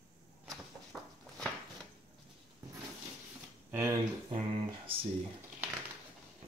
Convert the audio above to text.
And C.